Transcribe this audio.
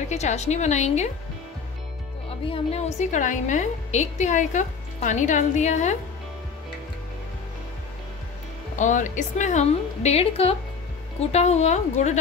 की चाशनी बनाएंगे। तो अभी हमने उसी कढ़ाई में 1/3 कप पानी डाल दिया है और इसमें हम 1.5 कप कूटा हुआ गुड़।